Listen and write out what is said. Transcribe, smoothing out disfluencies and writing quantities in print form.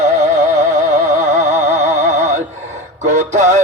কোথায়?